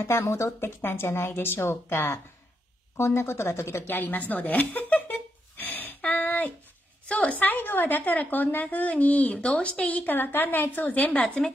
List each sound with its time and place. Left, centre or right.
0.0 s a woman's voice: left; by 11.5 s centre